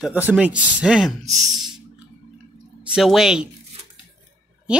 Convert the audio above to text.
That doesn't make sense. So wait.